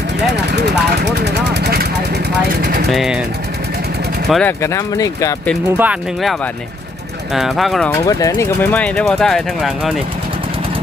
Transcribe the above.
นี่แหละนะคือหลายคนเลยเนาะจักใครเป็นใคร แม่น พอแรกก็นำมันนี่ก็เป็นหมู่บ้านหนึ่งแล้วบัดนี้ พากันออกมาเบิดแล้วนี่ก็ไม่ไหม้ได้บ่ใต้ทางหลังเขานี่